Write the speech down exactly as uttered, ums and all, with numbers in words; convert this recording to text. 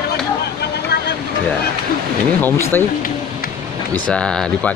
Ya, ini homestay bisa dipakai.